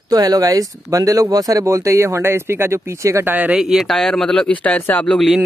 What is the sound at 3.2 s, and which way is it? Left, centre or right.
Speech, right.